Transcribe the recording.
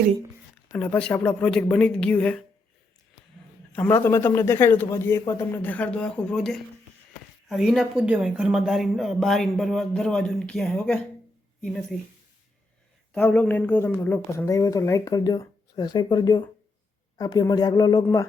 અને પછી આપણો પ્રોજેક્ટ બની જ ગયું છે. હમણાં તો મેં તમને દેખાડ્યું હતું, પછી એકવાર તમને દેખાડી દઉં આખું પ્રોજેક્ટ. હવે એ ના પૂછજો ભાઈ, ઘરમાં દારી બારીને દરવાજો ને ક્યાં છે, ઓકે? એ નથી. તો આ વ્લોગને એન્ડ કરું. તમને વ્લોગ પસંદ આવ્યો હોય તો લાઈક કરજો, સબસ્ક્રાઈબ કરજો. આપણે મળીએ આગલા વ્લોગમાં.